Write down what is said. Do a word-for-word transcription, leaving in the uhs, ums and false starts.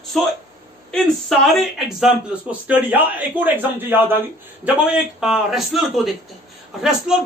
सो, इन सारे एग्जाम्पल्स को स्टडी, या एक और एग्जाम्पल याद आ गई, जब हम एक रेसलर को देखते हैं, रेसलर।